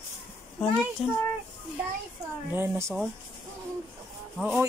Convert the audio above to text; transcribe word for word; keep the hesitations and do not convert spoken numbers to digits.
Pangit yan. Dinosaur. Dinosaur. Dinosaur? Oo.